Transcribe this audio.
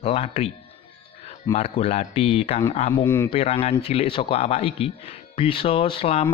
Lathi. Marga lathi kang amung perangan cilik saka awak iki bisa slamet.